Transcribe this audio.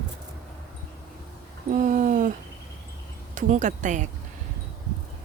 ถุงกระแตก